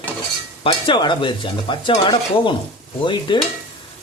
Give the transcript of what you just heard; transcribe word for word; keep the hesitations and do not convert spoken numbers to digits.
பச்சை வாடை போயிடுச்சு. அந்த பச்சை வாடை போகணும். போயிட்டு.